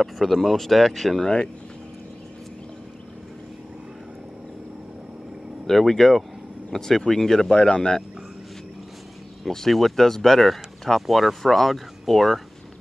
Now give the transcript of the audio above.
For the most action, right? There we go. Let's see if we can get a bite on that. We'll see what does better, topwater frog or